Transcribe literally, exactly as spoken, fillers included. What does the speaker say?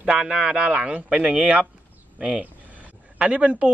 ด้านหน้าด้านหลังเป็นอย่างนี้ครับ นี่ อันนี้เป็นปู